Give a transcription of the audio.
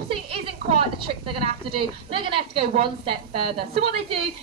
Isn't quite the trick they're going to have to do. They're going to have to go one step further. So what they do